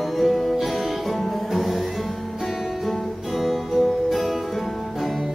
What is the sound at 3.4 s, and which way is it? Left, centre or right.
Music, centre.